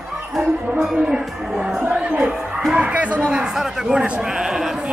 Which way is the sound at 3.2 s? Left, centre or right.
Centre.